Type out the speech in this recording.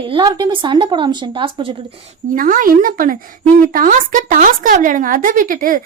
எல்லார்ட்டையுமே சண்டை போட ஆரம்பிச்சேன். டாஸ்க் போச்சு. நான் என்ன பண்ண, நீங்க டாஸ்கா விளையாடுங்க, அதை விட்டுட்டு.